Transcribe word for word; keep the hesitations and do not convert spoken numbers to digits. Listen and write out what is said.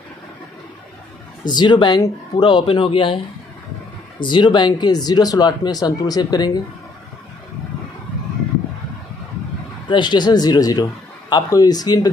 Zero bank पूरा open हो गया है। ज़ीरो बैंक के ज़ीरो स्लॉट में संतूर सेव करेंगे। Registration zero zero आपको स्क्रीन पर।